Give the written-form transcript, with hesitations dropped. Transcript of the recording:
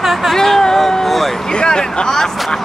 Oh boy. You got an awesome.